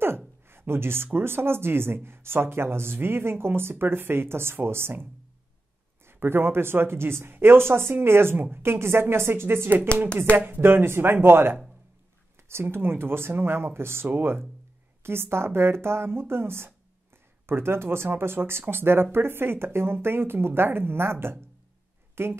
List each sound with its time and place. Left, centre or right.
0.5 s speech: right
6.0 s speech: right